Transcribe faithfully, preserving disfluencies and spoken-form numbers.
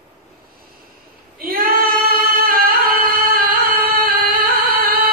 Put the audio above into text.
يا.